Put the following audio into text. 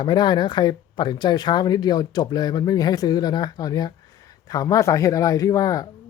ไม่ได้นะ ใครตัดสินใจช้าไปนิดเดียวจบเลย มันไม่มีให้ซื้อแล้วนะตอนเนี้ย ถามว่าสาเหตุอะไรที่ว่า